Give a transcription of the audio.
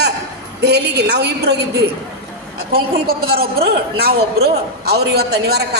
ದೆಹಲಿಗೆ ನಾವು ಇಬ್ರು ಹೋಗಿದ್ವಿ. ಕೊಂಕಣ ಕೊಪ್ಪದವ್ರೊಬ್ರು, ನಾವೊಬ್ರು. ಅವ್ರು ಇವತ್ತು ಅನಿವಾರ್ಯ.